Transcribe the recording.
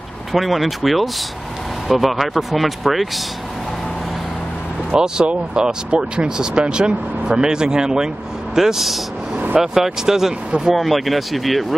21-inch wheels with high performance brakes. Also, sport tuned suspension for amazing handling. This FX doesn't perform like an SUV. It